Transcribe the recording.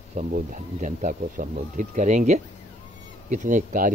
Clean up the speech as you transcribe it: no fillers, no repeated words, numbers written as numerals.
संबोधन जनता को संबोधित करेंगे। कितने कार्य।